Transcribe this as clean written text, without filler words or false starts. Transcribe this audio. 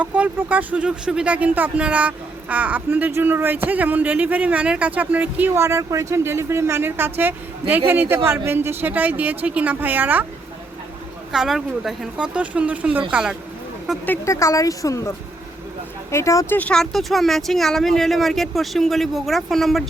সকল প্রকার সুযোগ সুবিধা কিন্তু আপনাদের জন্য রয়েছে। যেমন ডেলিভারি ম্যানের কাছে আপনারা কি অর্ডার করেছেন, ডেলিভারি ম্যানের কাছে দেখে নিতে পারবেন যে সেটাই দিয়েছে কিনা ভাইয়ারা। কালারগুলো দেখেন কত সুন্দর সুন্দর কালার, প্রত্যেকটা কালারই সুন্দর। এটা হচ্ছে সার্থ ছোঁয়া ম্যাচিং, আলামিন railway market, পশ্চিমগলি, Bogura. Phone number.